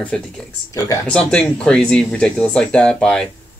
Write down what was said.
gigs. Okay. Or something crazy, ridiculous like that by